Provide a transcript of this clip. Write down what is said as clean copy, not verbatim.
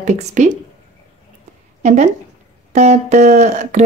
Pixby, and then tap the